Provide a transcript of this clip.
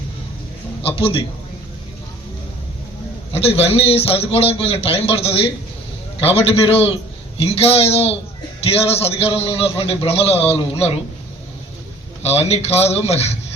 అప్పు ఉంది. అంటే ఇవన్నీ సర్దుకోవడానికి కొంచెం టైం పడుతుంది. కాబట్టి మీరు ఇంకా ఏదో టీఆర్ఎస్ అధికారంలో ఉన్నటువంటి భ్రమల వాళ్ళు ఉన్నారు, అవన్నీ కాదు. మరి.